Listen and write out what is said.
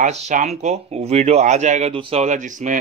आज शाम को वो वीडियो आ जाएगा दूसरा वाला, जिसमें।